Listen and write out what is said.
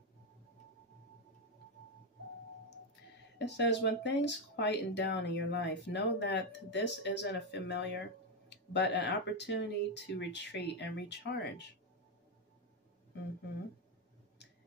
It says, when things quieten down in your life, know that this isn't a familiar, but an opportunity to retreat and recharge.